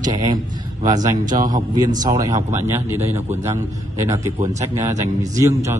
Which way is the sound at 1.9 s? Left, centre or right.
Centre.